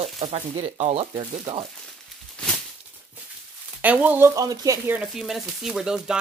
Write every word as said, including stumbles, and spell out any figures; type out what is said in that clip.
If I can get it all up there, good God. And we'll look on the kit here in a few minutes to see where those diamonds.